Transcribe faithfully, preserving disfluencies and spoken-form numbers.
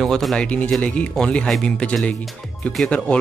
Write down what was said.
होगा तो लाइट ही नहीं जलेगी, only high beam पे जलेगी, क्योंकि अगर ऑल।